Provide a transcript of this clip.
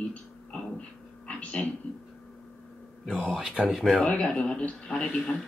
Auf Absenden. Ja, ich kann nicht mehr. Holger, du hattest gerade die Hand.